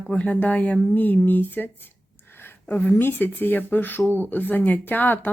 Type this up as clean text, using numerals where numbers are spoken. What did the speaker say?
Виглядає мій місяць. В місяці я пишу заняття. Там.